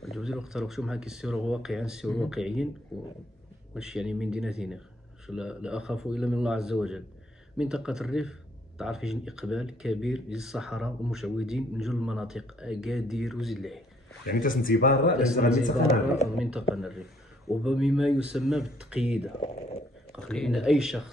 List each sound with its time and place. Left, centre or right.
0.0 s speech: centre
3.7 s speech: centre
14.2 s speech: left
16.3 s speech: centre